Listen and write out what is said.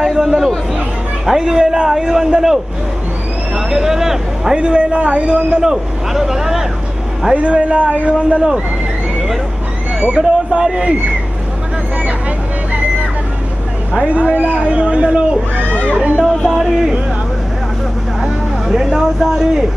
500, 5500, 5500, 5500. ఒకటోసారి 5500, రెండవసారి, రెండవసారి.